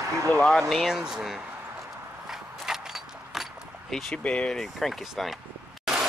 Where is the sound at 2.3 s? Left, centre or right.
Centre.